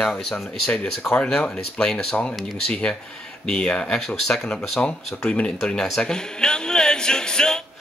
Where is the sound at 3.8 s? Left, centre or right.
Centre.